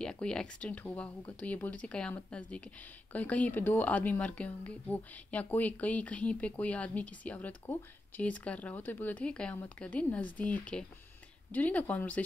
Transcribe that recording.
या कोई एक्सीडेंट हुआ होगा तो ये बोलते थे क़यामत नज़दीक है। कहीं कहीं पे दो आदमी मर गए होंगे वो, या कोई कहीं कहीं पे कोई आदमी किसी औरत को चेज़ कर रहा हो तो ये बोलते थे क़यामत का दिन नज़दीक है। During the conversation.